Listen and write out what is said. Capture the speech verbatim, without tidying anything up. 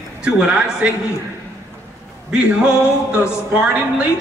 To what I say here. Behold the Spartan Legion.